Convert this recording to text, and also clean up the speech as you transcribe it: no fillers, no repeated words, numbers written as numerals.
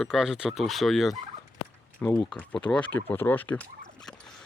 Кажеться, то все є наука. Потрошки, потрошки.